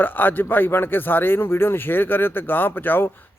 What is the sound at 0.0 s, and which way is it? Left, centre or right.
A man's voice, left.